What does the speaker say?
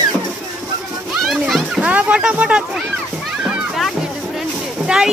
போட்டா போட்டா. சரி.